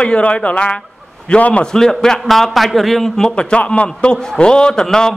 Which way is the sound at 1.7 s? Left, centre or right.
Centre.